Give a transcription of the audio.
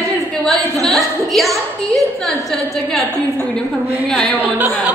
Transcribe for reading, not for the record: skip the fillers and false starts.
इसके बाद इतना ज्ञान दिए, इतना अच्छा अच्छा क्या आती है इस वीडियो में, हम आया।